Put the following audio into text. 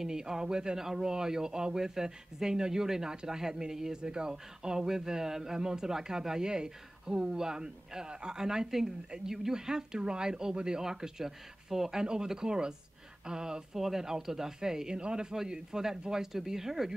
Or with an Arroyo, or with a Zena Jurinac that I had many years ago, or with Montserrat Caballé, who, and I think you have to ride over the orchestra and over the chorus for that Auto da Fe in order for that voice to be heard.